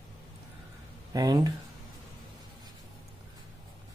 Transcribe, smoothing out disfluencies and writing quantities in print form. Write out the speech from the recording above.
And.